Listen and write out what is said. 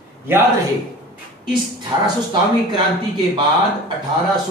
याद रहे, इस 1857 क्रांति के बाद 18।